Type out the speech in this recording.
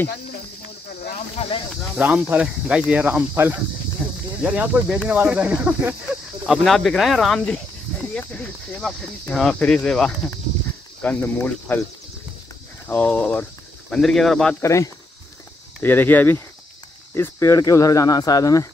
रामफल है गाइस, ये रामफल। यार यहाँ कोई बेचने वाला है, अपने आप बिक रहे हैं राम जी। हाँ फ्री सेवा, कंद मूल फल। और मंदिर की अगर बात करें तो ये देखिए अभी इस पेड़ के उधर जाना है शायद हमें।